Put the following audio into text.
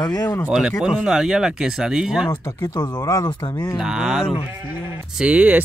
Bien, unos O le pone uno ahí a la quesadilla. Unos taquitos dorados también. Claro. Bueno, sí. Sí.